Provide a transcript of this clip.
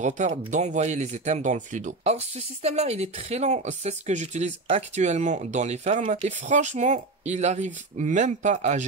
Dropper d'envoyer les items dans le flux d'eau. Alors ce système-là, il est très lent, c'est ce que j'utilise actuellement dans les fermes et franchement, il arrive même pas à